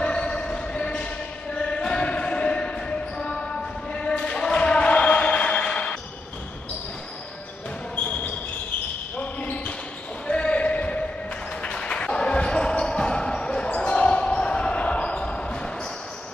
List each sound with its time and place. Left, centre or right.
0.0 s basketball bounce: left
3.9 s chant: left
9.2 s basketball bounce: left